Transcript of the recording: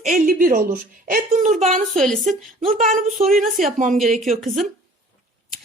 51 olur. Evet, bu Nurbanu söylesin. Nurbanu, bu soruyu nasıl yapmam gerekiyor kızım?